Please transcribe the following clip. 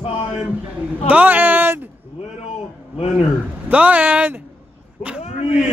Time. The end. Little Leonard. The end.